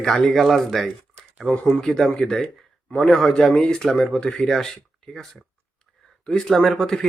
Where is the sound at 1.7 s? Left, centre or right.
Centre.